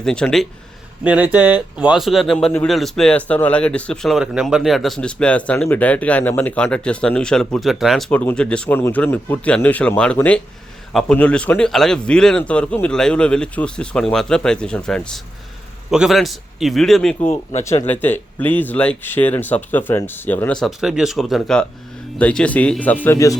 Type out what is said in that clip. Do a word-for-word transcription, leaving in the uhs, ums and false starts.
ప్రయత్నించండి. నేనైతే వాసు గారి నెంబర్ని వీడియో డిస్ప్లే చేస్తాను. అలాగే డిస్క్రిప్షన్లో వరకు నెంబర్ని, అడ్రస్ని డిస్ప్లే చేస్తాను. మీరు డైరెక్ట్గా ఆయన నెంబర్ని కాంటాక్ట్ చేస్తాను. అన్ని విషయాలు పూర్తిగా, ట్రాన్స్పోర్ట్ గురించి, డిస్కౌంట్ గురించి కూడా మీరు పూర్తిగా అన్ని విషయాలు మాట్లాడుకుని ఆ పుంజులు తీసుకోండి. అలాగే వీలైనంత వరకు మీరు లైవ్లో వెళ్ళి చూసి తీసుకోవడానికి మాత్రమే ప్రయత్నించండి friends. Okay friends, ఈ వీడియో మీకు నచ్చినట్లయితే please like, share and subscribe friends. ఎవరైనా సబ్స్క్రైబ్ చేసుకోకపోతే కనుక దయచేసి సబ్స్క్రైబ్ చేసుకో.